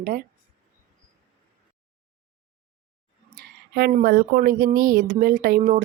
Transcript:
And ಮಲ್ಕೊಂಡಿದ್ದೀನಿ. ಎದ್ಮೇಲೆ time.